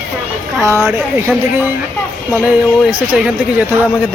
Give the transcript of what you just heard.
আর এখান থেকেই মানে ও এসেছে, এখান থেকে যেতে হবে আমাকে।